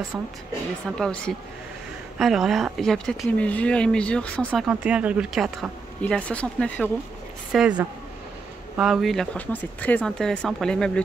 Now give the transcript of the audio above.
Il est sympa aussi. Alors là, il y a peut-être les mesures. Il mesure 151,4. Il est à 69,16 €. Ah oui, là franchement, c'est très intéressant pour les meubles.